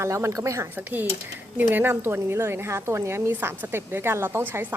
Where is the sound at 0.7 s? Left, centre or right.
Right.